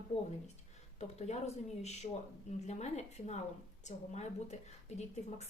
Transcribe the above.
Наповненість. Тобто я розумію, що для мене фіналом цього має бути підійти в максимально.